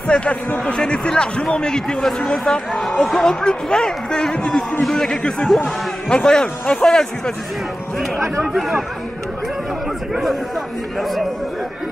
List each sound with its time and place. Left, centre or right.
0.1 s a man's voice: left
8.4 s speech: centre
11.0 s speech: centre